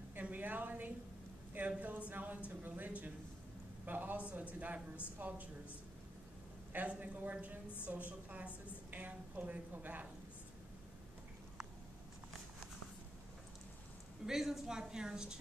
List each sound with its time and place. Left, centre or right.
0.1 s a sound: right
1.8 s a woman's voice: right
6.7 s a woman's voice: right
14.2 s a woman's voice: centre